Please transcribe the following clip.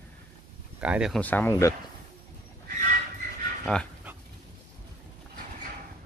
Cái thì không sáng bằng đực.